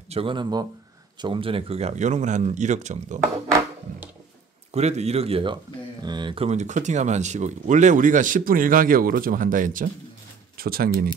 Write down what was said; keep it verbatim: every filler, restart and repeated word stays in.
저거는 뭐 조금 전에 그게 이런 건 한 일억 정도. 음. 그래도 일억이에요. 네. 예, 그러면 이제 커팅하면 한 십억. 원래 우리가 십분의 일 가격으로 좀 한다 했죠? 초창기니까.